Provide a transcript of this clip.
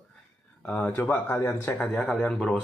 Coba kalian cek aja, kalian browse.